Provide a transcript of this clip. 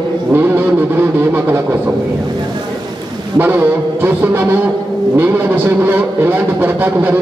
నీళ్లు, నిధులు, నియామకాల కోసం మనం చూస్తున్నాము. నీళ్ల విషయంలో ఎలాంటి పొరపాటు.